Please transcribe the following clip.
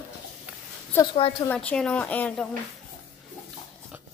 Subscribe to my channel and.